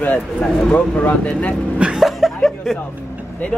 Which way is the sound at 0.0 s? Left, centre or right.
Left.